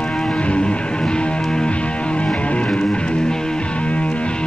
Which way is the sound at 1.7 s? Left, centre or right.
Left.